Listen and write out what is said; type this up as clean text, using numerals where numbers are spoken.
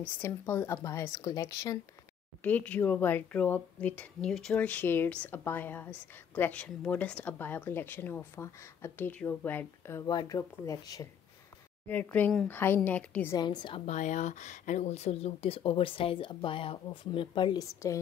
Simple abayas collection. Update your wardrobe with neutral shades abayas collection, modest abaya collection of update your wardrobe collection. Flattering high neck designs abaya, and also look this oversized abaya of pearl.